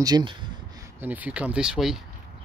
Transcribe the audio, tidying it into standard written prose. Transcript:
Engine, and if you come this way,